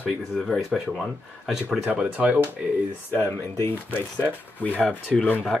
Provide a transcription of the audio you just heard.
Week, this is a very special one. As you can probably tell by the title, it is indeed base set. We have two long packs.